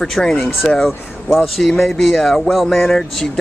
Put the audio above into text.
For training. So while she may be well-mannered, she